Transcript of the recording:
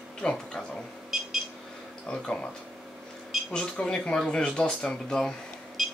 Którą pokazał alkomat. Użytkownik ma również dostęp do